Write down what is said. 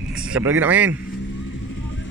Siapa lagi nak main?